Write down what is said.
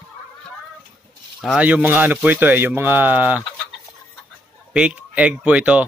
Yung mga ano po ito eh, yung mga fake egg po ito.